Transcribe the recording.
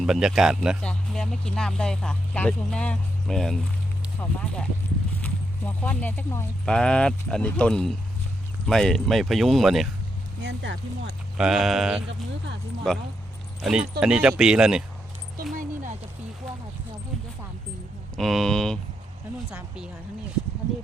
บรรยากาศนะ จ้ะแวะมากินน้ำได้ค่ะ กลางทุ่งนา แม่น เขามากอะหัวค้อนแหน่จักหน่อย ปาดอันนี้ต้นไม้พยุงวะเนี่ย แม่นจ้ะพี่หมอด ปา เองกับมือค่ะพี่หมอด บ่ เนาะ อันนี้จักปีแล้วนี่ ต้นไม้นี่น่าจะปีกว่าค่ะแถวพุ่นจะ3 ปีค่ะ อืม ทั้งนู้น3 ปีค่ะทั้งนี้